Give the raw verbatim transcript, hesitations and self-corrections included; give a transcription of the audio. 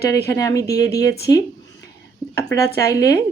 এখানে আমি দিয়ে দিয়েছি। আপনারা চাইলে।